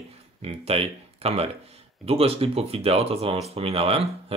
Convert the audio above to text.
tej kamery. Długość klipów wideo, to co Wam już wspominałem.